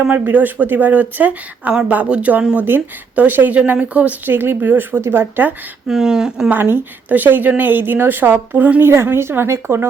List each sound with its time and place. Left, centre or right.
0.0 s speech: right
2.6 s a woman's voice: right
4.3 s a woman's voice: right
5.9 s speech: centre
6.5 s a woman's voice: right